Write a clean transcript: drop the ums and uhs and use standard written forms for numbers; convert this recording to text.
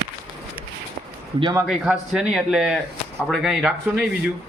વિડીયોમાં કંઈ ખાસ છે નહીં, એટલે આપણે કંઈ રાખશું નહીં બીજું.